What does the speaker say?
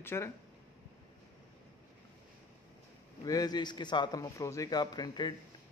Picture है। वे इसके साथ हम अफरोज़े का प्रिंटेड।